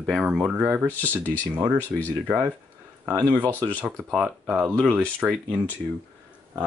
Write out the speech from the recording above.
Bammer motor driver. It's just a DC motor, so easy to drive. And then we've also just hooked the pot literally straight into